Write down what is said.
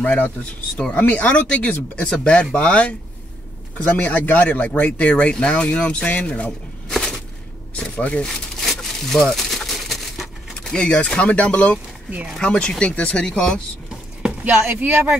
Right out the store. I mean, I don't think it's a bad buy, because I mean, I got it like right there, right now. You know what I'm saying? And I said, fuck it. But yeah, you guys, comment down below how much you think this hoodie costs. Yeah, if you ever